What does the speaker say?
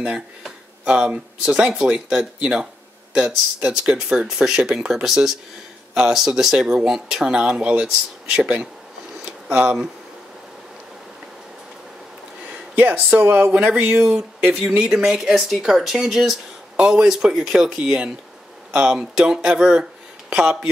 There. So thankfully that, you know, that's good for shipping purposes. So the Saber won't turn on while it's shipping. Yeah, so whenever you, if you need to make SD card changes, always put your Killkey in. Don't ever pop